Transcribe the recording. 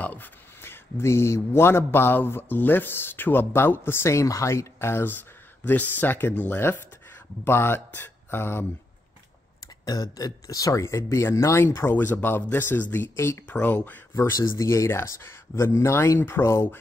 The one above lifts to about the same height as this second lift, but sorry, it'd be a 9 Pro is above. This is the 8 Pro versus the 8S. The 9 Pro